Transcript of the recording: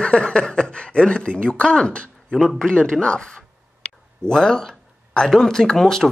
Anything. You can't. You're not brilliant enough. Well, I don't think most of